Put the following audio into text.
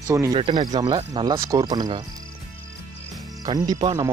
So நீங்கள் return எக்ஸாமில் நல்லா ஸ்கோர் பண்ணுங்கள். கண்டிப்பாக நம்ம.